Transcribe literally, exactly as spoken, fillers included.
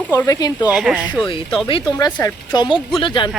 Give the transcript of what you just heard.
করবে কিন্তু অবশ্যই, তবেই তোমরা চমকগুলো জানতে।